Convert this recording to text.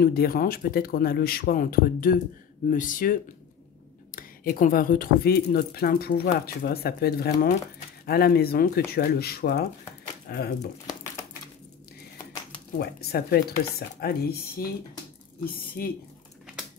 Nous dérange. Peut-être qu'on a le choix entre deux monsieur et qu'on va retrouver notre plein pouvoir, tu vois. Ça peut être vraiment à la maison que tu as le choix. Bon. Ouais, ça peut être ça. Allez, ici, ici.